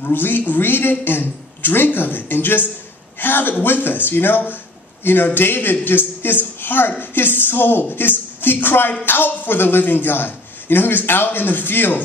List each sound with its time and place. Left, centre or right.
0.0 s a man's voice: left